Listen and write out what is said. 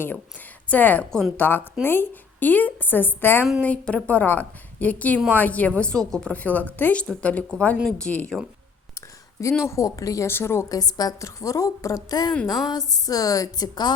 Це контактний і системний препарат, який має високу профілактичну та лікувальну дію. Він охоплює широкий спектр хвороб, проте нас цікавить.